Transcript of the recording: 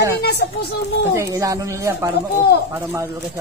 Ano yung nasa puso mo? Kasi inano nila yan para malagay sa